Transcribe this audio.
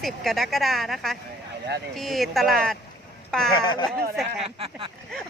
10 กรกฎานะคะ ที่ตลาดปลาบางแสน